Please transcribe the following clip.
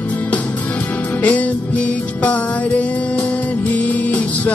Impeach Biden, he.